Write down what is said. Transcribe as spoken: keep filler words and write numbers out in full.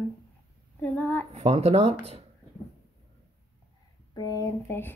Fontenot. Fontenot. Brainfish.